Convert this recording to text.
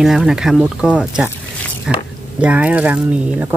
แล้วนะคะมดก็จะ ย้ายรังหนีแล้วก็